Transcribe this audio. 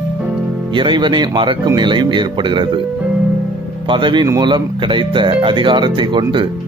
இறைவனை மறக்கும் நிலையும் ஏற்படுகிறது. பதவியின் மூலம் கிடைத்த அதிகாரத்தை கொண்டு